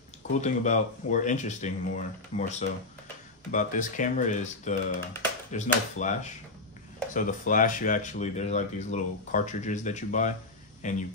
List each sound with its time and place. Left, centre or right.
0.4 s speech: centre